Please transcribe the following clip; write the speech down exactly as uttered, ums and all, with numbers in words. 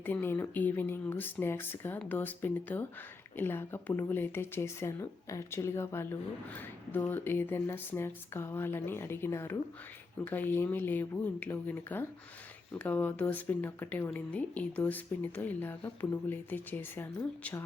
అయితే నేను ఈవినింగ్ స్నాక్స్గా దోసపిండితో ఇలాగ పునుగులు అయితే చేశాను. యాక్చువల్గా వాళ్ళు దో ఏదైనా స్నాక్స్ కావాలని అడిగినారు. ఇంకా ఏమీ లేవు ఇంట్లో కనుక, ఇంకా దోసపిండి ఒక్కటే ఉనింది. ఈ దోసపిండితో ఇలాగ పునుగులు అయితే చేశాను. చాలా.